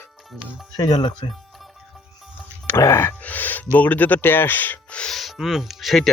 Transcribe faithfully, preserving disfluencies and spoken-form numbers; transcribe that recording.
সেই ঝাল লাগছে। বগড়িতে তো ট্যাস, হুম, সেইটা।